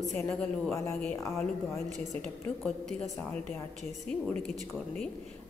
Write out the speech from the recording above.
శనగలు అలాగే ఆలు బాయిల్ చేసేటప్పుడు కొద్దిగా సాల్ట్ యాడ్ చేసి ఉడికించుకోండి.